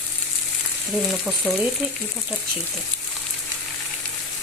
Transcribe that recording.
Потрібно посолити і поперчити.